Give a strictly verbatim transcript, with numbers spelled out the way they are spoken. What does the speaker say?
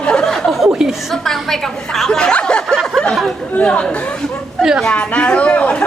โอ้ย ก็ตังไปกับสามแล้ว อย่านะลูก